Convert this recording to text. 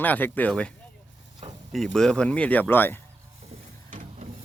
หน้าแทรกเตอร์เว้ย ที่เบอร์เพิ่นมีเรียบร้อย